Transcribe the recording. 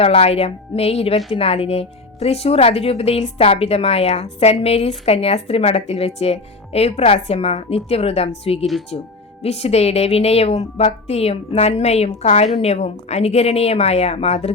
900 May 24-ന് Thrissur അതിരൂപതയിൽ സ്ഥാപിതമായ saint Mary's കന്യാസ്ത്രീ മഠത്തിൽ വെച്ച് എവുപ്രാസ്യമ്മ നിത്യവ്രതം സ്വീകരിച്ചു. വിശുദ്ധയുടെ വിനയവും ഭക്തിയും നന്മയും കാരുണ്യവും അനുകരണീയമായ മാതൃക.